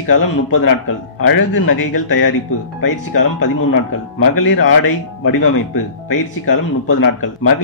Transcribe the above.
காலம் 30 நாட்கள். அழகு நகைகள் தயாரிப்பு பயிற்சி காலம் 13 நாட்கள். மகளிர் ஆடை வடிவமைப்பு பயிற்சி காலம் 30 நாட்கள்.